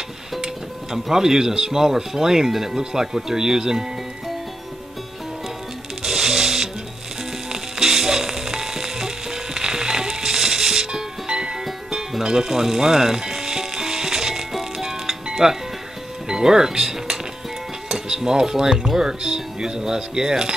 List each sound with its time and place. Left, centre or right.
0.9 s speech: centre
6.0 s music: centre
7.8 s music: centre
12.2 s speech: right
12.4 s music: centre
18.0 s speech: right